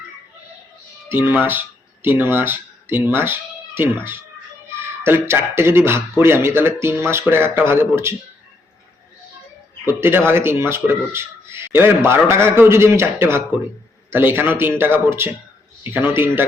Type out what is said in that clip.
3 মাস, 3 মাস, 3 মাস, 3 মাস। তাহলে চারটে যদি ভাগ করি আমি, তাহলে 3 মাস করে এক একটা ভাগে পড়ছে, প্রত্যেকটা ভাগে 3 মাস করে পড়ছে। এবার 12 টাকাকেও যদি আমি চারটে ভাগ করি, তাহলে এখানেও 3 টাকা পড়ছে, এখানেও 3 টাকা।